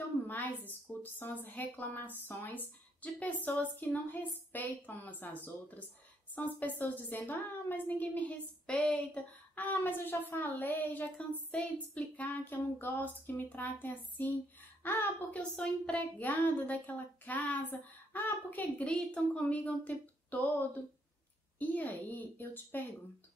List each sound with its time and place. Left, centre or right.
0.7 s a woman's voice: left
15.3 s a woman's voice: centre